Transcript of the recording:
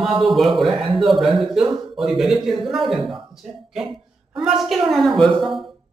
아마도 뭘 거래? End up landfill, 어디 매립지에서 끝나게 된다. 그치? 오케이? 한마 쉽게 정리하면 뭐였어?